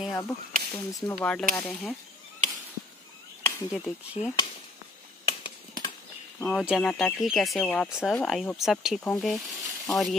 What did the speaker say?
अब तो हम इसमें वार्ड लगा रहे हैं, ये देखिए। और जय माता की, कैसे हो आप सब? I hope सब ठीक होंगे। और ये।